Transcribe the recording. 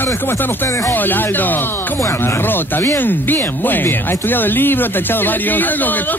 Tardes, ¿cómo están ustedes? Hola, Aldo. ¿Cómo andan? Marrota, ¿bien? Bien, muy bien. Ha estudiado el libro, ha tachado varios. Algo que